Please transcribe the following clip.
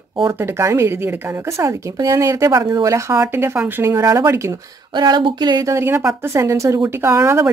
ഓർത്തെടുക്കാനും എഴുതിയെടുക്കാനും ഒക്കെ സാധിക്കും. ഇപ്പോൾ ഞാൻ നേരത്തെ പറഞ്ഞതുപോലെ ഹാർട്ടിന്റെ ഫംഗ്ഷനിങ് ഒരാൾ പഠിക്കുന്നു, ഒരാൾ ബുക്കിൽ എഴുതി തന്നിരിക്കുന്ന 10 സെൻറ്റൻസ് ഒരു കുട്ടി കാണാതെ.